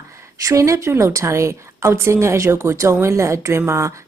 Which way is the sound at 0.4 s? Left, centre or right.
Right.